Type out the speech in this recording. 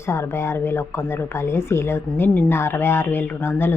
66,100 రూపాయలుగా సేల్ అవుతుంది. నిన్న 66,200.